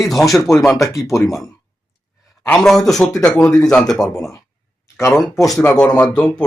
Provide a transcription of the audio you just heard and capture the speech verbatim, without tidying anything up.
ধ্বংসের পরিমাণটা কি পরিমাণ, আমরা হয়তো সত্যিটা কোনোদিনই জানতে পারবো না, কারণ পশ্চিমা গণমাধ্যম।